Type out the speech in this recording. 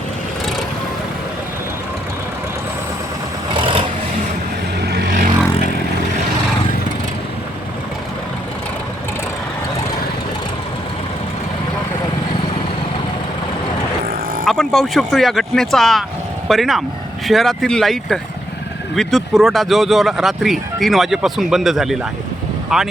आपण पाहू शकतो या घटनेचा परिणाम शहरातील लाईट विद्युत पुरवठा जवळजवळ रात्री 3 वाजेपासून बंद झालेला आहे आणि.